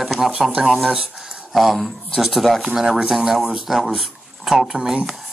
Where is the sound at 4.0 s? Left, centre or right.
Centre.